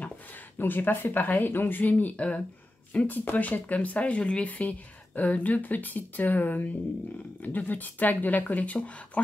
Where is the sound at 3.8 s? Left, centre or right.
Left.